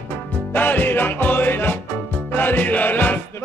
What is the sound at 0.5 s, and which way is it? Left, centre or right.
Music, left.